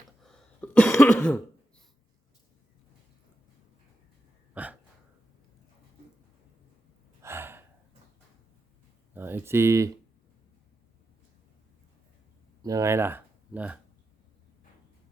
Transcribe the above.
FC ยังไงล่ะนะ